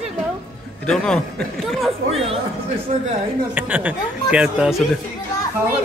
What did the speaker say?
You don't know? Don't ask me. Gel daha sonra.